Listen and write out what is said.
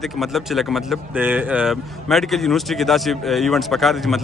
کې مطلب چې لکه مطلب د میډیکل یونیورسيټي کې داسې ایونټس پکار دي چې مطلب.